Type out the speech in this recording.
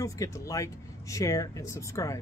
Don't forget to like, share, and subscribe.